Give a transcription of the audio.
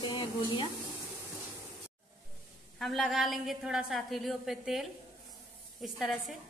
हैं गोलियां। हम लगा लेंगे थोड़ा सा हथेलियों पे तेल इस तरह से।